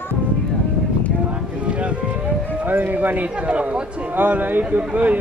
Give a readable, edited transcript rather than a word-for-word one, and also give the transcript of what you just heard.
Ay, mi guanito. Hola, ¿y tú?